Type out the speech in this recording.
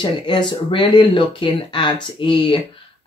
Is really looking at a